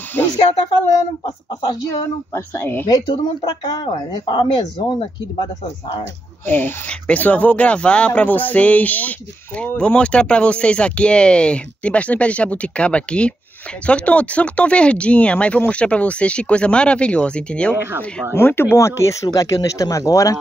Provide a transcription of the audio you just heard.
É isso que ela tá falando, passagem de ano. Passa, é. Veio todo mundo pra cá, ó, né? Faz uma mesona aqui debaixo dessas árvores. É. Pessoal, vou gravar pra vocês. Vou mostrar pra vocês aqui, tem bastante pé de jabuticaba aqui. Só que tão verdinha, mas vou mostrar pra vocês que coisa maravilhosa, entendeu? É, rapaz. Muito bom aqui esse lugar que nós estamos agora.